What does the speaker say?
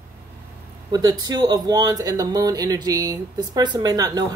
With the Two of Wands and the Moon energy, this person may not know